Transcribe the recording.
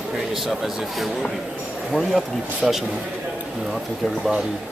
Preparing yourself as if there will be. Well, you have to be professional. You know, I think everybody